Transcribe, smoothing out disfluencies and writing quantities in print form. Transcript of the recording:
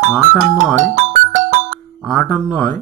8 আর 9, 8 আর 9।